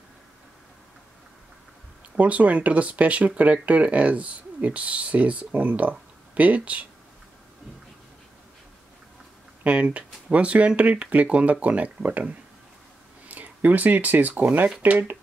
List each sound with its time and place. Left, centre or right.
2.1 s speech: right
9.6 s speech: right